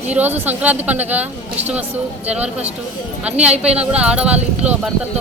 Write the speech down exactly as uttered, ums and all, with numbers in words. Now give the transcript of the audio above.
ఈరోజు సంక్రాంతి పండుగ, క్రిస్మస్, జనవరి ఫస్ట్ అన్నీ అయిపోయినా కూడా ఆడవాళ్ళు ఇంట్లో భర్తలతో.